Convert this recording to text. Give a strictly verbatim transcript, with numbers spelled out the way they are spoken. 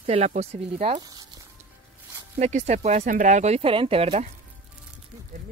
La posibilidad de que usted pueda sembrar algo diferente, ¿verdad?